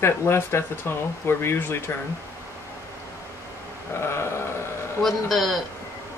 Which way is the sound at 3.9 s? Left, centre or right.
Left.